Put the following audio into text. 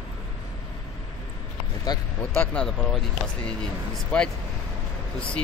Вот так надо проводить последний день. Не спать, тусить.